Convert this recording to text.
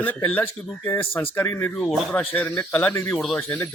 અને પહેલાં જ કીધું કે સંસ્કારી નગરી વડોદરા શહેર અને કલાનગરી વડોદરા શહેર.